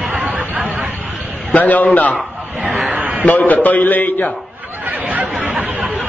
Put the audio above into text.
ណាញោមណា ដោយកតុយលេខ។